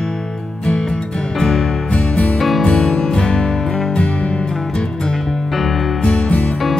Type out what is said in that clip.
(no speech)